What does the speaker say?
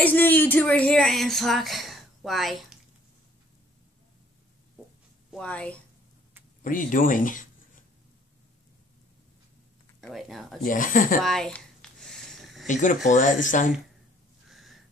New YouTuber here, and fuck. Why? Why? What are you doing? Oh, wait, no. Okay. Yeah. Why? Are you gonna pull that this time?